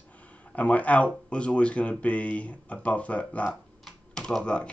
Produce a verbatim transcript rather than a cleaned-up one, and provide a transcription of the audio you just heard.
And my out was always gonna be above that, that above that.